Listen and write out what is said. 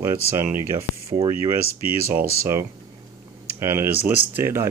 And you get 4 USBs also. And it is listed, I